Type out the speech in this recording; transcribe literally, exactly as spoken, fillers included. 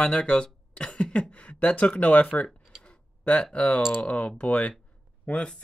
And there it goes. That took no effort. That, oh, oh boy.